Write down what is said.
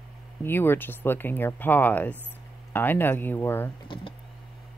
You were just licking your paws. I know you were.